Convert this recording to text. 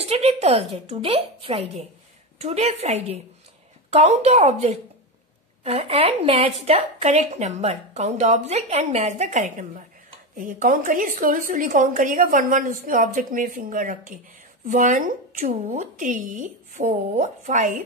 Yesterday Thursday, today Friday, today Friday. Count the object and match the correct number. Count the object and match the correct number. देखिए count करिए, slowly slowly count करिएगा, 1 1 उसमें object में finger रख के 1 2 3 4 5।